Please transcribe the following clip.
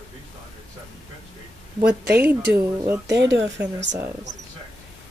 What they do, what they're doing for themselves.